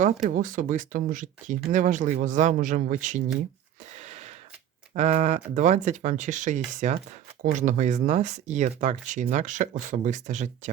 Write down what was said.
В особистому житті. Неважливо, замужем ви чи ні. 20 вам чи 60, в кожного із нас є так чи інакше особисте життя.